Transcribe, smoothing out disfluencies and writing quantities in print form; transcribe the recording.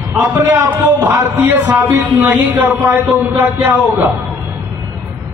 अपने आप को भारतीय साबित नहीं कर पाए तो उनका क्या होगा?